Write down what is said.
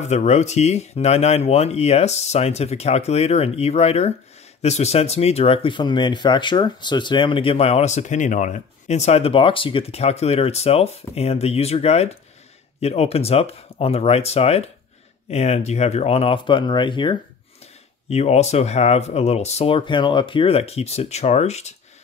The Rotee 991ES scientific calculator and e-writer. This was sent to me directly from the manufacturer, so today I'm going to give my honest opinion on it. Inside the box, you get the calculator itself and the user guide. It opens up on the right side, and you have your on-off button right here. You also have a little solar panel up here that keeps it charged.